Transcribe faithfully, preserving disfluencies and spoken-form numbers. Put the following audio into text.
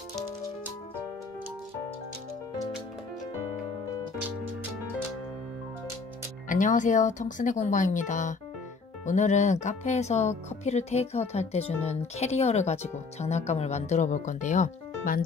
안녕하세요. 텅스네 공방입니다. 오늘은 카페에서 커피를 테이크아웃 할 때 주는 캐리어를 가지고 장난감을 만들어 볼 건데요.